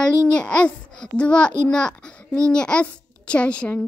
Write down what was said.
Linię S2 i na linię S10.